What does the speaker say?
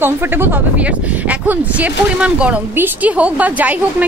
Comfortable হবে viewers. এখন যে পরিমাণ গরম, বৃষ্টি হোক বা যাই হোক না।